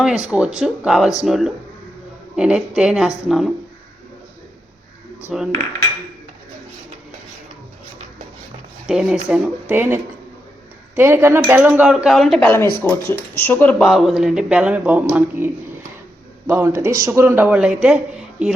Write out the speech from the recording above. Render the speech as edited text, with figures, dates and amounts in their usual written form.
వేసుకోవచ్చు కావాల్సిన వాళ్ళు. నేనైతే తేనె వేస్తున్నాను చూడండి, తేనె వేసాను. తేనె కన్నా బెల్లం కావాలంటే బెల్లం వేసుకోవచ్చు. షుగర్ బాగోదులేండి, బెల్లమే మనకి బాగుంటుంది. షుగర్ ఉండేవాళ్ళు అయితే ఈ.